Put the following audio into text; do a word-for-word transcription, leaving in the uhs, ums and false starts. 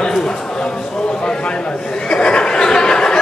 Gut.